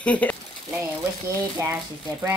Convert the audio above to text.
Laying whiskey down, she said,